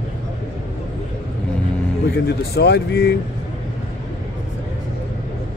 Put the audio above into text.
We can do the side view.